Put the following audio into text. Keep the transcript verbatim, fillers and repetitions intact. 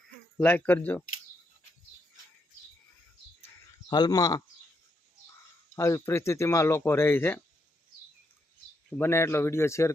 Like કરજો. હાલમાં આવી પરિસ્થિતિમાં લોકો રહે છે. બને એટલો વિડીયો શેર.